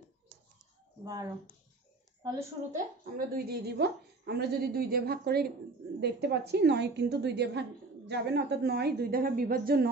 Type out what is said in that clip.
12। তাহলে শুরুতে আমরা 2 দিয়ে দিব। আমরা যদি 2 দিয়ে ভাগ করে দেখতে পাচ্ছি 9 কিন্তু 2 দিয়ে ভাগ যাবে না, অর্থাৎ 9 2 দ্বারা বিভাজ্য।